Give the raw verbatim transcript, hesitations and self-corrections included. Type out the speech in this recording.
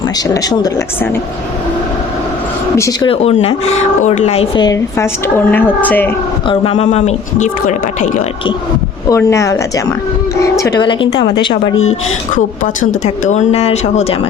মাশাআল্লাহ সুন্দর লাগছে অনেক। বিশেষ করে ওড়না, ওর লাইফের ফার্স্ট ওড়না হচ্ছে ওর মামা মামি গিফট করে পাঠাইলো আর কি, ওড়নাওয়ালা জামা। ছোটোবেলা কিন্তু আমাদের সবারই খুব পছন্দ থাকতো ওড়নার সহ জামা।